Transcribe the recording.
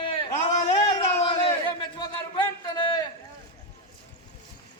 రావాలి, రావాలి. డిఎంహెచ్ఓ గారు వెంటనే.